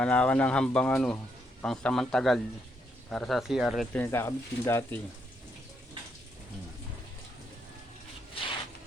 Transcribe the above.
Manawa ng hambang ano, pangsamantagal para sa CR. Ito yung kakabit yung dati.